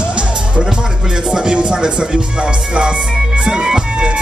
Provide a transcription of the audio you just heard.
When they manipulate some youth and let some youth have self-confidence.